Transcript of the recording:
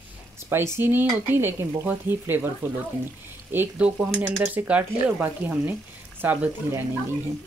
Spicy नहीं होती लेकिन बहुत ही फ्लेवरफुल होती हैं। एक दो को हमने अंदर से काट लिया और बाकी हमने साबुत ही रहने दी हैं।